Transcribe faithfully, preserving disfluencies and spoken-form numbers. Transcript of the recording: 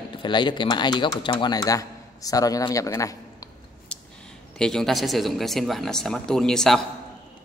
Phải lấy được cái mã i đê gốc của trong con này ra, sau đó chúng ta mới nhập được cái này. Thì chúng ta sẽ sử dụng cái phiên bản là Smart Tool như sau.